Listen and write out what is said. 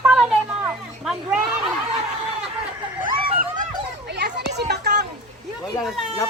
Pawanday mo! Ma'am Gwen! Ay, asa ni si Bakang? Wala.